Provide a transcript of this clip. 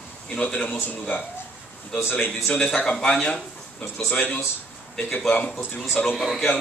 Y no tenemos un lugar. Entonces la intención de esta campaña, nuestros sueños, es que podamos construir un salón parroquial.